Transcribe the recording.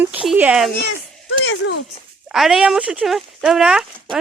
Kijem. Tu jest lód. Ale ja muszę trzymać. Dobra.